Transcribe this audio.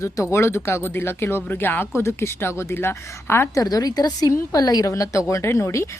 ತಗೊಳ್ಳೋದಕ್ಕಾಗೋದಿಲ್ಲ, ಕೆಲವೊಬ್ರಿಗೆ ಹಾಕೋದಕ್ಕೆ ಇಷ್ಟ ಆಗೋದಿಲ್ಲ. ಆ ಥರದವ್ರು ಈ ಥರ ಸಿಂಪಲ್ ಆಗಿರೋವನ್ನ ತೊಗೊಂಡ್ರೆ ನೋಡಿ.